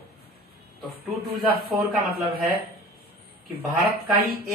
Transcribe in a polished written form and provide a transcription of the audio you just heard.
तो 2 2 4 का मतलब है कि भारत का ही।